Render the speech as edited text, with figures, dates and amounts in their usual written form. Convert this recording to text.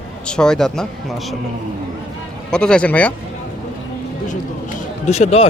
6 দাঁত না? মাশাআল্লাহ। কত চাইছেন ভাইয়া? 210।